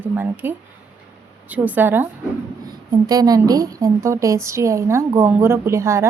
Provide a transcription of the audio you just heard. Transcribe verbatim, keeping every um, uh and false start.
మనకి. చూసారా, ఇంతేనండి, ఎంతో టేస్టీ అయిన గోంగూర పులిహార.